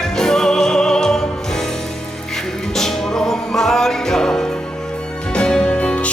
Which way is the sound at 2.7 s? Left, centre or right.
Centre.